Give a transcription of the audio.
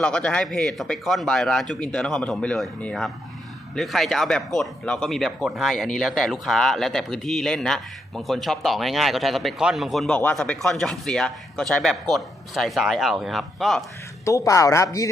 เราก็จะให้เพจ Speakon by ร้านจุ๊บอินเตอร์นครปฐมไปเลยนี่นะครับ หรือใครจะเอาแบบกดเราก็มีแบบกดให้ อันนี้แล้วแต่ลูกค้าแล้วแต่พื้นที่เล่นนะ บางคนชอบต่อง่ายๆ ก็ใช้ Speakon บางคนบอกว่า Speakon ชอบเสีย ก็ใช้แบบกดใส่สายเอานะครับ ก็ตู้เปล่านะครับ